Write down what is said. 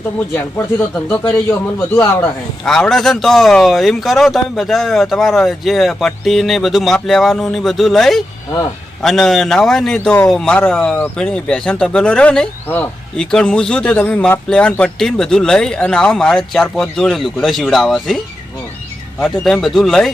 તો હું જેણપણથી તો ધંધો કરી ગયો, મને બધું આવડે છે. આવડે છે ને તો એમ કરો, તમે બધા તમારા જે પટ્ટી ને બધું માપ લેવાનું ને બધું લઈ અને ના હોય ને તો મારા પેલી ભેંસન તબેલો રહ્યો ને, ઈકણ હું શું તે તમે માપ લેવાનું પટ્ટી ને બધું લઈ અને આવો, મારે 4-5 જોડે લુગડો સીવડાવવા છે. હા, તો તમે બધું લઈ.